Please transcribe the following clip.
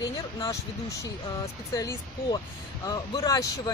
Тренер, наш ведущий специалист по выращиванию.